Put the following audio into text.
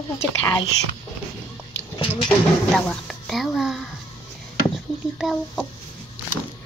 The cash. Bella up. Bella. Sweetie Bella. Oh.